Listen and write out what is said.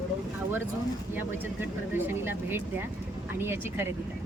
आवर्जून या बचत गट प्रदर्शनीला भेट द्या आणि याची खरेदी करा.